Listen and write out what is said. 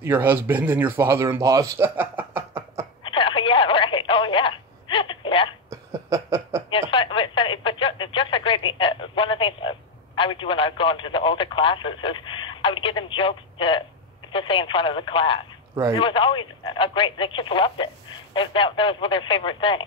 Your husband and your father-in-laws. Yeah, right. Oh, yeah. Yeah. Yeah, but jokes are great. One of the things I would do when I would go into the older classes is I would give them jokes to say in front of the class. Right. It was always a great, the kids loved it. That was their favorite thing.